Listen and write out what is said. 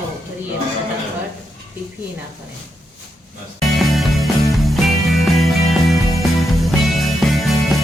કરીએ ફટાફટ ટિફિન આપણે. મસ્ત.